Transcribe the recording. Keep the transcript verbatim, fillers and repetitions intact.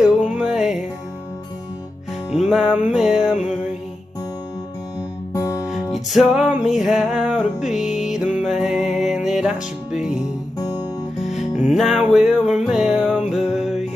Old man, in my memory, you taught me how to be the man that I should be, and I will remember.